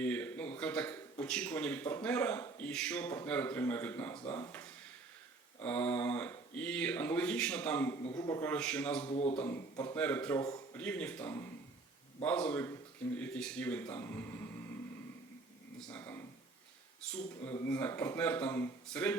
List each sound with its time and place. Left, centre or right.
0.0 s a sound: centre
1.2 s a man's voice: centre
9.0 s speech: left
9.4 s a man's voice: centre
15.9 s a sound: centre
17.0 s a man's voice: centre